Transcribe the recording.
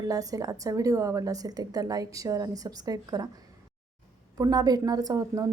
असेल, आजचा व्हिडिओ आवडला असेल तर एकदा लाईक, शेअर आणि सबस्क्राईब करा. पुन्हा भेटणारच आहोत.